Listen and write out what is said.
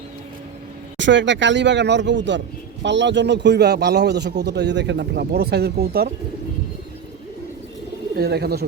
দর্শক, একটা কালীবাগা নর কবুতর পাল্লার জন্য খুবই ভালো হবে দর্শক কবুতরটা। এই যে দেখেন আপনারা, বড় সাইজের কবুতর। এই যে দেখেন দর্শক।